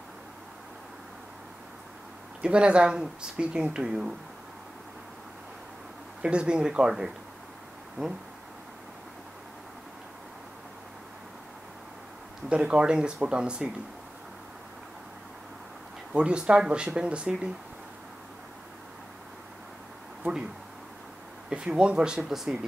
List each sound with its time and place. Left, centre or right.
2.4 s speech: centre
6.2 s speech: centre
12.4 s speech: centre
16.1 s speech: centre
21.5 s speech: centre